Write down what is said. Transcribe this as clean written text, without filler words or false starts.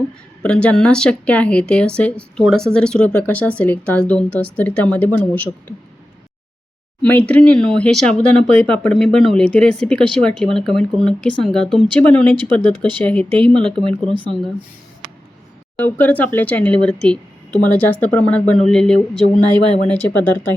पण ज्यांना शक्य आहे ते असे थोडासा जरी सूर्यप्रकाश असेल 1 तास 2 तास तरी त्यामध्ये बनवू शकतो. मैत्रिणींनो, हे साबुदाणा पळी पापड मी बनवले, ती रेसिपी कशी वाटली मला कमेंट करून नक्की सांगा. तुमची बनवण्याची पद्धत कशी आहे तेही मला कमेंट करून सांगा. लवकरच आपल्या चॅनेलवरती तुम्हाला जास्त प्रमाणात बनवलेले जे उन्हाळी वाळवण्याचे पदार्थ आहेत.